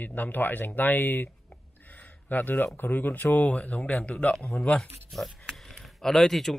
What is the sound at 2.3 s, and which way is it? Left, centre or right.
Speech, left.